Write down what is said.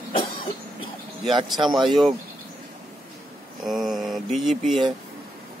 जे अक्षम अयोग डीजीपी है।